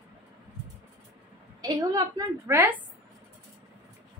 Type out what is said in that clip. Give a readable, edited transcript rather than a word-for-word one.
এই হলো আপনার ড্রেস।